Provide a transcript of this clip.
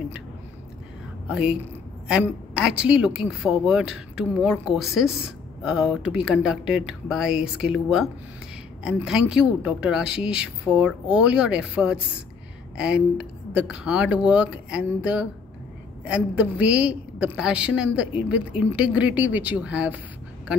I am actually looking forward to more courses to be conducted by Skilluva. And thank you, Dr. Ashish, for all your efforts and the hard work and the way, the passion and the with integrity which you have